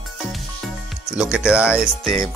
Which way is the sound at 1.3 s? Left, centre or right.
Centre.